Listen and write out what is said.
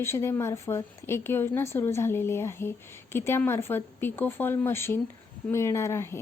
परिषदेमार्फत एक योजना सुरू झालेली आहे की त्यामार्फत pico fall machine मिळणार आहे.